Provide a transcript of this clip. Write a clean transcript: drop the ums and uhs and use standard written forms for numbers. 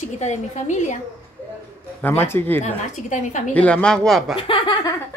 Chiquita de mi familia. La más chiquita. La más chiquita de mi familia. Y la más guapa.